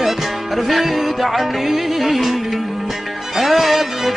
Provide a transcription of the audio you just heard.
رفيد عني.